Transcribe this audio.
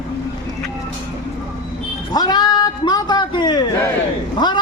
Bharat Mata key. Bharat.